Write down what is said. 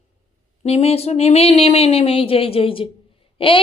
নেমে এসো, নেমে নেমে নেমে, এই যে এই যে এই যে এই।